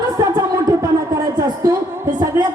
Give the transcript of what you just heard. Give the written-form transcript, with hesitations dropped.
त्याचा मोठेपणा करायचा असतो. हे सगळ्यात.